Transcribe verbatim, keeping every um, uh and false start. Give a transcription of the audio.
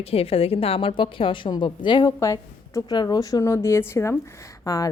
খেয়ে ফেলে, কিন্তু আমার পক্ষে অসম্ভব। যাই হোক, কয়েক টুকরা রসুনও দিয়েছিলাম আর।